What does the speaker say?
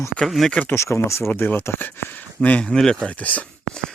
Не картошка в нас вродила так, не лякайтесь.